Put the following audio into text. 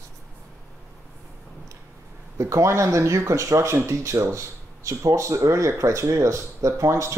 The coin and the new construction details supports the earlier criteria that points to